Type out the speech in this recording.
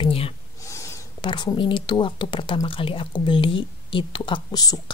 Parfum ini tuh waktu pertama kali aku beli itu aku suka.